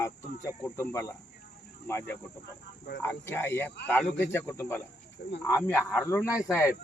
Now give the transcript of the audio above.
तुमच्या कुटुंबाला, माझ्या कुटुंबाला, अख्ख्या या तालुक्याच्या कुटुंबाला आम्ही हारलो नाही साहेब.